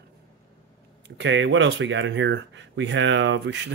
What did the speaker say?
Okay, what else we got in here? We should